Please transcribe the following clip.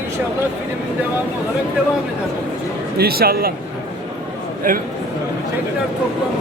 İnşallah filmin devamı olarak devam eder. İnşallah. Evet. Tekrar toplanma.